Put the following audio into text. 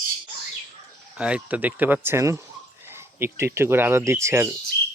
আর তো দেখতে পাচ্ছেন একটু একটু করে আদার দিচ্ছে আর।